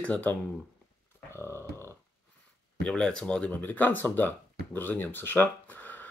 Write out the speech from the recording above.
Там является молодым американцем, да, гражданином США.